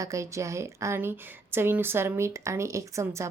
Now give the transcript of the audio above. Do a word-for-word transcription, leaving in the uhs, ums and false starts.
टाकायची आहे आणि चवीनुसार मीठ आणि एक चमचा.